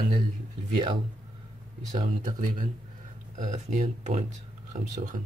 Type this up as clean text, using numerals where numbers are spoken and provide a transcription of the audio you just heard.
ال VL يساوي تقريبا 2.55.